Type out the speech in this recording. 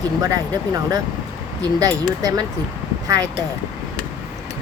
กินบ่ได้เด้อพี่น้องเด้อ กินได้อยู่แต่มันสิถ่ายแตก